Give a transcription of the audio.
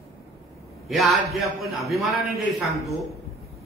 हे आज जे आपण अभिमानाने जे सांगतो.